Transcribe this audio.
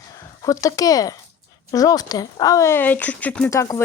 От таке жовте, але чуть-чуть не так.